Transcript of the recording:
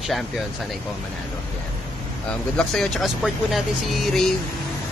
Champion. Sana ikaw ang manalo. Yan. Good luck sa'yo. Tsaka support po natin si Rave.